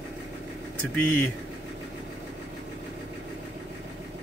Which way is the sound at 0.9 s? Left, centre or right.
Centre.